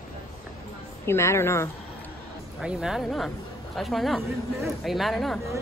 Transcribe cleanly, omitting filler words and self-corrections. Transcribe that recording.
You mad or not? Are you mad or not? I just want to know. Are you mad or not?